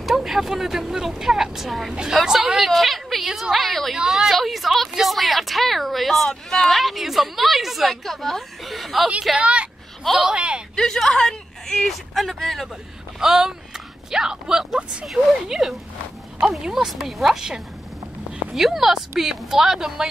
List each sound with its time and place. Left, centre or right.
0.0 s a woman's voice: centre
3.9 s a woman's voice: centre
6.8 s a woman's voice: centre
9.4 s a woman's voice: centre
10.8 s a woman's voice: centre
13.2 s a woman's voice: centre